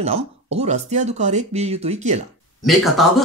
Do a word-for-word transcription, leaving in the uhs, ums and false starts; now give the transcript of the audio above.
නම් ඔහු රස්තියාදුකාරයෙක් විය යුතුයි කියලා. මේ කතාව.